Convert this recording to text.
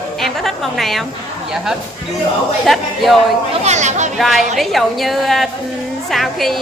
Em có thích môn này không? Dạ thích. Thích, vui. Rồi ví dụ như sau khi.